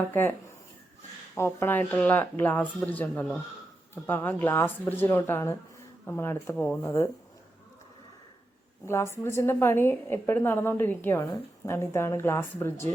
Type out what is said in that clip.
ഒക്കെ ഓപ്പണായിട്ടുള്ള glass bridge ഉണ്ടല്ലോ, അപ്പോൾ ആ ഗ്ലാസ് ബ്രിഡ്ജിലോട്ടാണ് നമ്മളടുത്ത് പോകുന്നത്. ഗ്ലാസ് ബ്രിഡ്ജിന്റെ പണി എപ്പോഴും നടന്നുകൊണ്ടിരിക്കുകയാണ്. ഇതാണ് ഗ്ലാസ് ബ്രിഡ്ജ്.